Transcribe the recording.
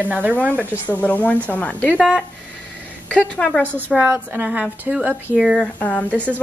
Another one, but just a little one, so I might do that. Cooked my Brussels sprouts, and I have two up here. This is